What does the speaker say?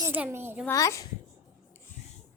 İzleme yeri var.